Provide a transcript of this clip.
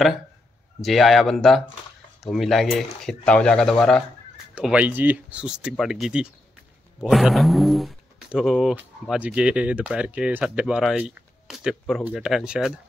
जे आया बंदा तो मिलांगे खेतां में जाकर दोबारा। तो भाई जी सुस्ती पड़ गई थी बहुत ज़्यादा, तो बज गए दोपहर के 12:30 के ऊपर हो गया टाइम शायद।